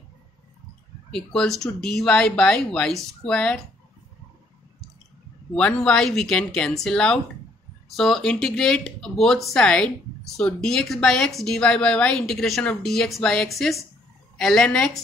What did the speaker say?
equals to dy by y square. 1y we can cancel out. So integrate both side. So dx by x, dy by y, integration of dx by x is ln x.